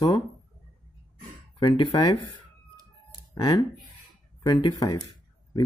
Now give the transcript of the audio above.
So 25 and 25. We